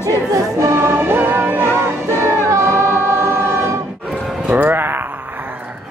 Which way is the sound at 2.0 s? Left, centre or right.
Right.